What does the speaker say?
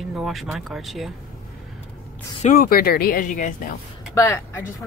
To wash my car too. Super dirty, as you guys know. But I just want